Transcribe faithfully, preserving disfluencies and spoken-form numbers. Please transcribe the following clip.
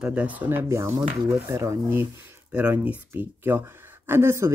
Adesso ne abbiamo due per ogni, per ogni spicchio. Adesso.